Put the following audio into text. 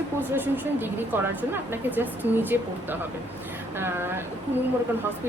Post graduation degree করার জন্য আপনাকে জাস্ট নিজে পড়তে হবে। কোনো মনে করেন।